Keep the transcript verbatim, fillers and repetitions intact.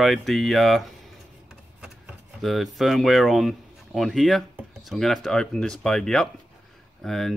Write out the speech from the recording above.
The uh, the firmware on on here, so I'm gonna have to open this baby up and.